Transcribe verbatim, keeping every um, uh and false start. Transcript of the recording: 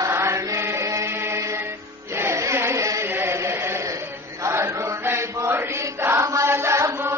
கருணை மொழி கமலமு.